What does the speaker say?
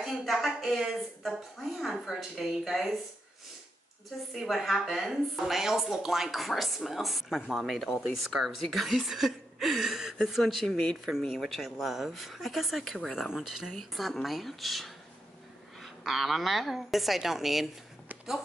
I think that is the plan for today, you guys. Just see what happens. Nails look like Christmas. My mom made all these scarves, you guys. This one she made for me, which I love. I guess I could wear that one today. Does that match? I don't know. This I don't need. Don't.